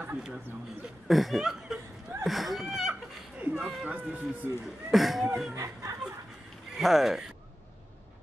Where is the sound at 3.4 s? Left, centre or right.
Centre.